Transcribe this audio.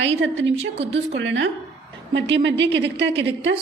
5-10 ನಿಮಿಷ ಕುದಿಸ್ಕೊಳ್ಳೋಣ. ಮಧ್ಯೆ ಮಧ್ಯೆ ಕೆದಕ್ತಾ ಕೆದಕ್ತಾ.